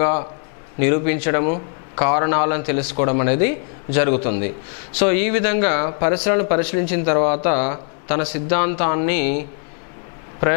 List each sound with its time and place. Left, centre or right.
0.0 s a man's voice: centre